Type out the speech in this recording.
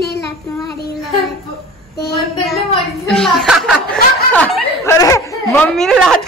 लात मारी. अरे मम्मी ने लात।